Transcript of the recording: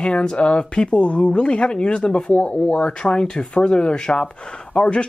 Hands of people who really haven't used them before or are trying to further their shop or just